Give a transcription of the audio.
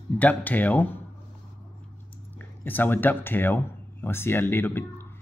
Ducktail. It's our ducktail. You'll see a little bit.